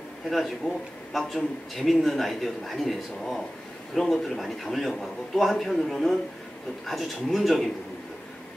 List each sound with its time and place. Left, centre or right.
0.6 s a man's voice: left
1.1 s a man's voice: centre